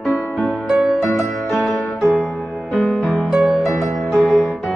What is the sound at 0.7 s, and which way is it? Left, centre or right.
Music, centre.